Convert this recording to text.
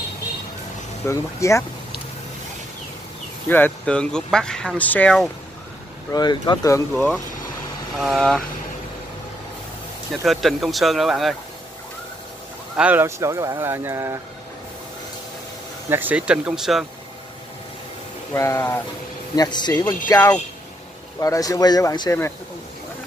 Tượng của bác Giáp, với lại tượng của bác Hang Seo, rồi có tượng của nhà thơ Trịnh Công Sơn đó các bạn ơi. À, xin lỗi các bạn, là nhạc sĩ Trịnh Công Sơn và nhạc sĩ Văn Cao. Vào đây sẽ quay cho các bạn xem này.